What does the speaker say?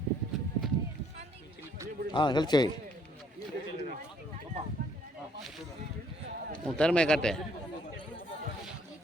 ஆ, கழிச்சு வை. உன் திறமையை காட்டு.